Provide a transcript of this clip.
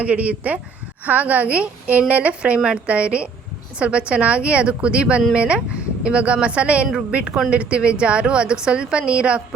ಹಿಡಿಯುತ್ತೆ. ಹಾಗಾಗಿ ಎಣ್ಣೆಲೇ ಫ್ರೈ ಮಾಡ್ತಾಯಿರಿ. ಸ್ವಲ್ಪ ಚೆನ್ನಾಗಿ ಅದು ಕುದಿ ಬಂದಮೇಲೆ ಇವಾಗ ಮಸಾಲೆ ಏನು ರುಬ್ಬಿಟ್ಕೊಂಡಿರ್ತೀವಿ ಜಾರು, ಅದಕ್ಕೆ ಸ್ವಲ್ಪ ನೀರು ಹಾಕ್ಬಿಟ್ಟು.